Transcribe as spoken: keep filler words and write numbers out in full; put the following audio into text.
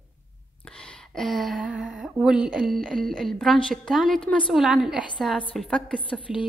آه وال branch الثالث مسؤول عن الإحساس في الفك السفلي.